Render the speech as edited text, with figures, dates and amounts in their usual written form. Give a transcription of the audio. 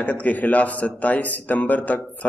के खिलाफ 27 सितंबर तक।